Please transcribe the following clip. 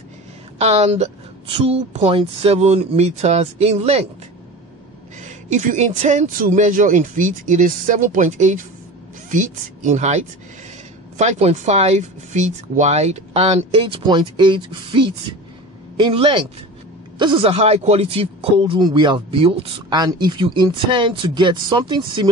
and 2.7 meters in length. If you intend to measure in feet, it is 7.8 feet in height, 5.5 feet wide, and 8.8 feet in length. This is a high quality cold room we have built, and if you intend to get something similar